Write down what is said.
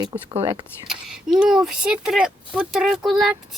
Якусь колекцію. Ну, всі три по три колекції.